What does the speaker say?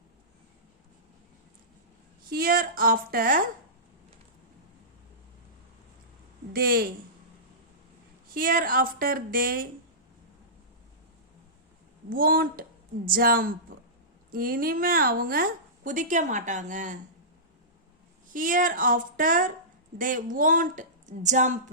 Hereafter they won't jump. இனிமே அவங்க குதிக்க மாட்டாங்க. Hereafter they won't jump.